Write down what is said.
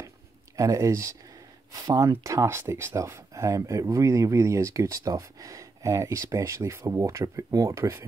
And it is fantastic stuff. It really, really is good stuff, especially for waterproofing.